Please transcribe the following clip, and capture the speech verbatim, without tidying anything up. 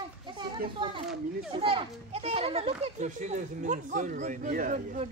She came from uh, Minnesota. So she lives in Minnesota right now. Yeah, yeah.